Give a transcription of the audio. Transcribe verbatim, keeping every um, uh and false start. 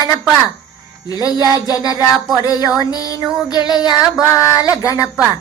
ಗಣಪ, ಇಳೆಯ ಜನರ ಪೊರೆಯೋ ನೀನು ಗೆಳೆಯ ಬಾಲ ಗಣಪ.